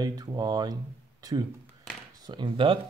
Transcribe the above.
8y2. So in that